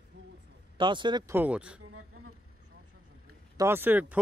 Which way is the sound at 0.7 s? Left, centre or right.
Centre.